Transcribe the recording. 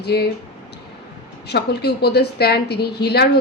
যে সকলকে উপদেশ দেন, তিনি হিলার।